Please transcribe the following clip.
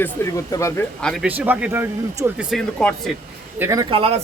তৈরি করতে পারবে। আর বেশিরভাগ এটা কিন্তু চলতেছে কিন্তু কটসেট। এখানে কালার আছে।